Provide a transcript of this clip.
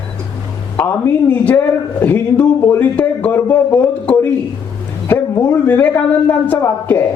आम्ही निजेर हिंदू बोलिते गर्व बोध करी, हे मूळ विवेकानंदांचं वाक्य आहे.